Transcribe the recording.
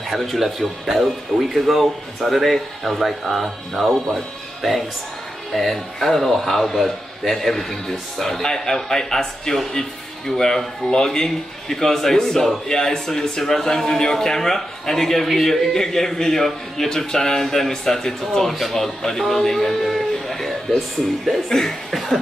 Haven't you left your belt a week ago on Saturday? I was like, no, but thanks. And I don't know how, but then everything just started. I asked you if you were vlogging because I saw you several times with your camera, and you gave me your YouTube channel, and then we started to talk about bodybuilding and everything. Yeah, that's sweet. That's sweet.